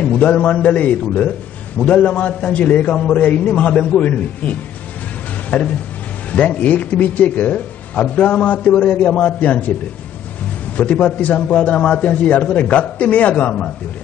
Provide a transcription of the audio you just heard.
මුදල් මණ්ඩලයේ තුල මුදල් අමාත්‍යාංශයේ ලේකම්වරයා ඉන්නේ මහ බැංකුව වෙනුවෙන්. හරිද? දැන් ඒක තිබිච්ච එක අග්‍රාමාත්‍යවරයාගේ අමාත්‍යාංශයට ප්‍රතිපත්ති සම්පාදන අමාත්‍යාංශයේ යටතට ගත්තේ මේ අග්‍රාමාත්‍යවරයා.